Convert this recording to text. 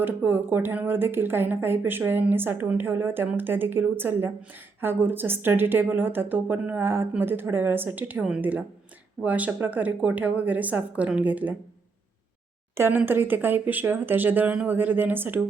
कोठ्यांवर देखील काही ना काही पिशव्या यांनी साठवून ठेवल्या होत्या, मग त्या देखील उचलल्या. हा गुरुचा स्टडी टेबल होता, तो पण आतमध्ये थोड्या वेळासाठी ठेवून दिला व अशा प्रकारे कोठ्या वगैरे साफ करून घेतल्या. त्यानंतर इथे काही पिशव्या होत्या ज्या दळण वगैरे देण्यासाठी.